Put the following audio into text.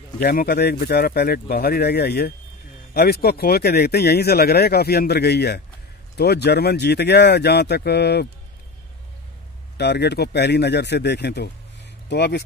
जैमो का तो एक बेचारा पैलेट बाहर ही रह गया ये। अब इसको खोल के देखते हैं, यहीं से लग रहा है काफी अंदर गई है। तो जर्मन जीत गया जहां तक टारगेट को पहली नजर से देखें तो। अब इस।